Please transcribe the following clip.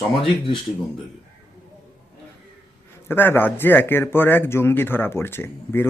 সামাজিক দৃষ্টিকোণ থেকে। দাদা, রাজ্যে একের পর এক জঙ্গি ধরা পড়ছে।